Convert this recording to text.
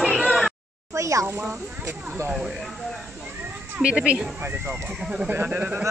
会咬吗？我不知道哎。 Bi tepi. 拍个照吧。等下。